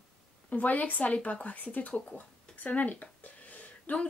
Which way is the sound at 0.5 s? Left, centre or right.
Left.